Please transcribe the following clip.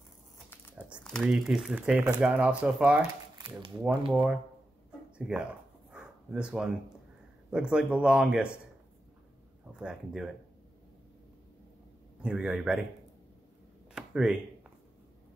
That's three pieces of tape I've gotten off so far. We have one more to go. And this one looks like the longest. Hopefully I can do it. Here we go, you ready? 3,